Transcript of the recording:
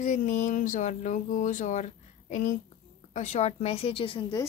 Names or logos or any short messages in this.